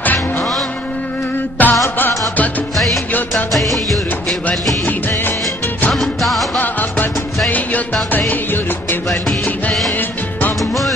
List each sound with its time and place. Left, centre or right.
1.6 s music: left
3.5 s music of bollywood: centre
5.9 s music: centre
6.6 s music: left
10.6 s music: centre